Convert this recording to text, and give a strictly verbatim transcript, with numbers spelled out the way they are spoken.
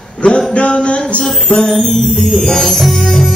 รักเรานั้นจะเป็นนิรันดร์